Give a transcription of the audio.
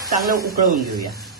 चांगलं उकळवून घेऊया.